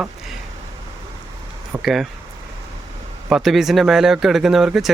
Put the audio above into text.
Okay, 10 പീസിന്റെ മേലെയൊക്കെ എടുക്കുന്നവർക്ക്.